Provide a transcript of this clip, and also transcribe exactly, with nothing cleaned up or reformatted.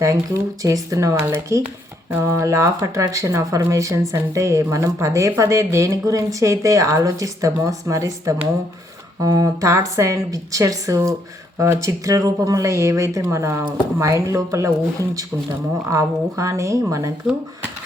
Thank you చేస్తున్న వాళ్ళకి. Law of attraction affirmations అంటే మనం పదే పదే దేని గురించి అయితే ఆలోచిస్తామో, స్మరిస్తామో, thoughts and pictures చిత్ర రూపంలో ఏవైతే మన మైండ్ లోపల ఊహించుకుంటామో ఆ ఊహనే మనకు.